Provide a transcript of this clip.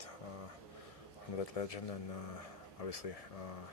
From that legend, and obviously.